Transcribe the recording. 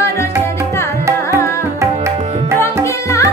রসের কালা। রঙ্গিলা।